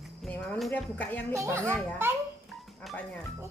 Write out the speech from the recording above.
Nih Mama Nuria buka yang lubangnya ya. Apanya?